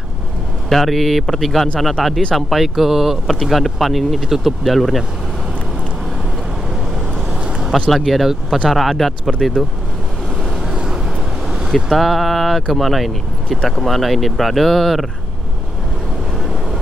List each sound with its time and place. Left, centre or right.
0.7 s speech: centre
7.9 s speech: centre
10.7 s a sound: centre
11.7 s speech: centre